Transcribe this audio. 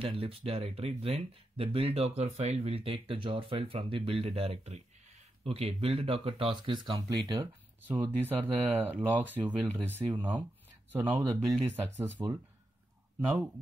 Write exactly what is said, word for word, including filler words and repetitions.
And libs directory. Then the build Docker file will take the jar file from the build directory. Okay, build Docker task is completed. So these are the logs you will receive now. So now the build is successful. Now.